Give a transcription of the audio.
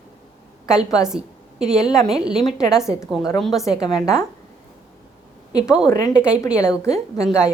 கல்பாசி இது எல்லாமே லிமிட்டடாக சேர்த்துக்கோங்க, ரொம்ப சேர்க்க வேண்டாம். இப்போ ஒரு 2 கைப்பிடி அளவுக்கு வெங்காயம்.